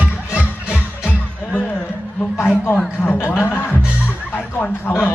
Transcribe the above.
มึงไปก่อนเขาวะไปก่อนเขา